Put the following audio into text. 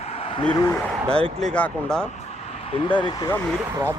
మీరు డైరెక్ట్లీ కాకుండా ఇండైరెక్ట్గా మీరు.